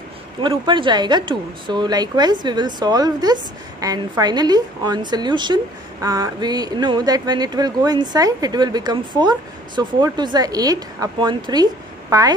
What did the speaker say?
और ऊपर जाएगा 2. So likewise we will solve this and finally on solution we know that when it will go inside it will become 4. So 4 to the 8 upon 3 pi.